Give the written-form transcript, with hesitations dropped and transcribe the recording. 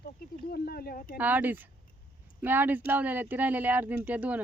तो किती दोन लावल्या होत्या? अडीच. मी अडीच लावलेल्या, ती राहिलेल्या अर्धी आणि त्या दोन.